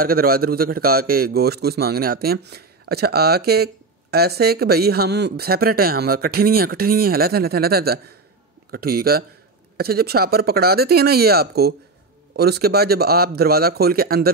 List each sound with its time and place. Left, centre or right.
0.0 s a man's voice: right